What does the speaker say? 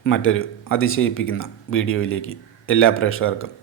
മറ്റൊരു അതിശയിപ്പിക്കുന്ന വീഡിയോയിലേക്ക് എല്ലാ പ്രേക്ഷകർക്കും.